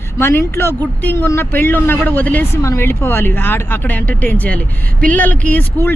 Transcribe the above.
మన ఇంట్లో good thing ఉన్న పెళ్ళి ఉన్నా కూడా వదిలేసి మనం వెళ్ళిపోవాలి, అక్కడ ఎంటర్టైన్ చేయాలి. పిల్లలకి స్కూల్.